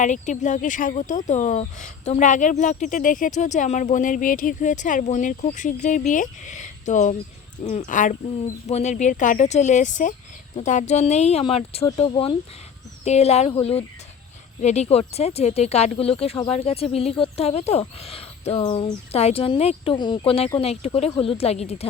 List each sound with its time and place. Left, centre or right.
0.0 s speech: left